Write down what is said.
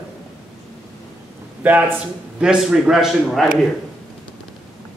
That's this regression right here.